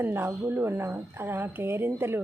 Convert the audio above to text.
నవ్వులు, కేరింతలు.